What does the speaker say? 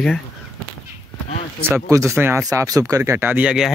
है, सब कुछ दोस्तों यहाँ साफ सुफ करके हटा दिया गया है।